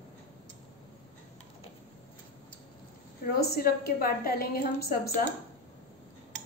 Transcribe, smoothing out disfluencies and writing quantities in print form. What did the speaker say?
रोज़ syrup के बाद डालेंगे हम सब्ज़ा।